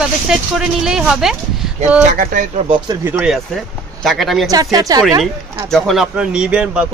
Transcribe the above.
Set করে নিলেই হবে। তো চাকাটা একটা বক্সের ভিতরেই আছে, চাকাটা আমি এখন সেট করিনি। যখন আপনারা নিবেন বা।